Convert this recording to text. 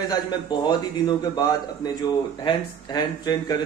आज मैं बहुत ही दिनों के बाद अपने जो हैंड ट्रेन कर।